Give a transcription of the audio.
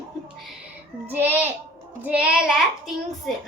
ஜேல things.